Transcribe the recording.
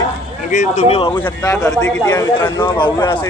कारण की तुम्ही बघू शकता गर्दी किती आहे मित्रांनो, भव्य असं.